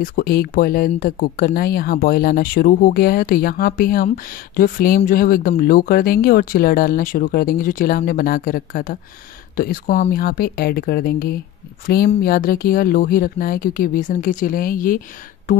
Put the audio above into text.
इसको एक बॉयल आने तक कुक करना है। यहाँ बॉयल आना शुरू हो गया है, तो यहाँ पे हम जो फ्लेम जो है वो एकदम लो कर देंगे और चिला डालना शुरू कर देंगे, जो चिला हमने बना कर रखा था। तो इसको हम यहाँ पे ऐड कर देंगे। फ्लेम याद रखिएगा लो ही रखना है, क्योंकि बेसन के चिले हैं ये टूट।